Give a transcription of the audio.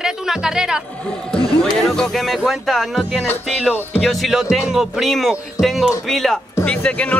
Reto una carrera. Oye, loco, ¿qué me cuentas? No tiene estilo. Y yo sí lo tengo, primo, tengo pila. Dice que no.